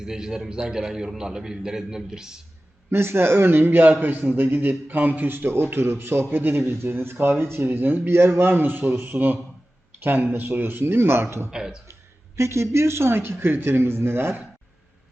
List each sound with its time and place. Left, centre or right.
0.0 s a man's voice: centre
2.9 s speech: right
11.5 s a man's voice: centre
12.4 s speech: right